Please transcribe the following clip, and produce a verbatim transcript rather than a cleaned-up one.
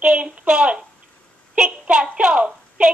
Games fun. Tic-tac-toe.